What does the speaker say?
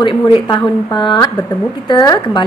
Murid-murid tahun 4, bertemu kita kembali.